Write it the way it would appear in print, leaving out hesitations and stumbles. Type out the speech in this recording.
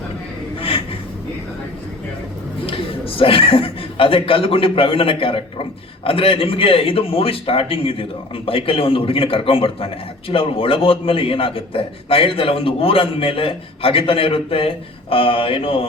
Sir, ಅದೇ Kallugundi ಪ್ರವೀಣನ character. ಅಂದರೆ ನಿಮಗೆ ಇದು ಮೂವಿ ಸ್ಟಾರ್ಟಿಂಗ್ ಇದ್ದಿದ್ದು, ಒಂದು ಬೈಕಲ್ಲಿ ಒಂದು ಹುಡುಗಿನ ಕರ್ಕೊಂಡ್ ಬರ್ತಾನೆ. ಆ್ಯಕ್ಚುಲಿ ಅವ್ರು ಒಳಗೋದ್ಮೇಲೆ ಏನಾಗುತ್ತೆ, ನಾ ಹೇಳ್ದಲ್ಲ, ಒಂದು ಊರಂದ್ಮೇಲೆ ಹಾಗೆ ತಾನೇ ಇರುತ್ತೆ. ಏನು.